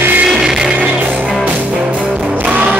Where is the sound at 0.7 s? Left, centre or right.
Right.